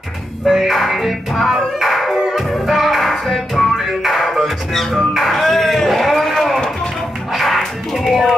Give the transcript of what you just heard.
Lady pop, bounce that booty, mama, till the